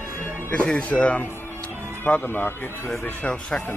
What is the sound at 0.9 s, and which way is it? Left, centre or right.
Speech, left.